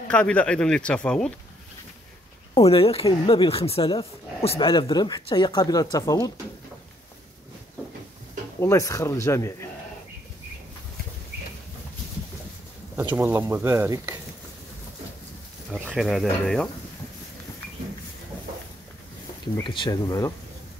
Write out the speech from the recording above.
قابله أيضا للتفاوض. وهنايا كاين ما بين 5000 و 7000 درهم حتى هي قابله للتفاوض. والله يسخر للجميع. أنتم اللهم بارك. هذا الخير هذا هنايا كما كتشاهدوا معنا.